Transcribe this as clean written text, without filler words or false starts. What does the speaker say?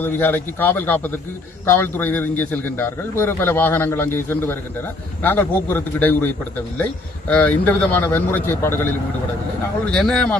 விகாரைக்கு காவல் காப்பதற்கு காவல்துறையினர் இங்கே செல்கின்றார்கள். வேறு பல வாகனங்கள் அங்கே சென்று வருகின்றன. நாங்கள் போக்குவரத்துக்கு இடையூறு ஏற்படுத்தவில்லை. எந்த விதமான வன்முறை செயற்பாடுகளிலும் ஈடுபடவில்லை. நாங்கள் ஒரு ஜனநாயகமான